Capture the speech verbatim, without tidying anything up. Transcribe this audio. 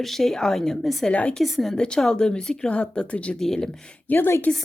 Şey aynı. Mesela ikisinin de çaldığı müzik rahatlatıcı diyelim. Ya da ikisinin